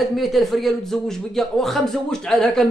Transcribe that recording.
100,000 ريال وتزوج بيا، واخا مزوج تعال هكا.